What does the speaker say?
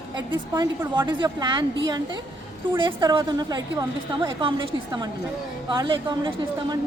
At this point ఇప్పుడు what is your plan B అంటే 2 days తర్వాత ఉన్న ఫ్లైట్కి పంపిస్తాము, అకామిడేషన్ ఇస్తామంటున్నారు. వాళ్ళు అకామిడేషన్ ఇస్తామంటున్నారు.